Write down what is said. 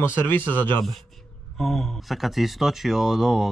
Servise za džabe. Sad kad si istočio od ovog.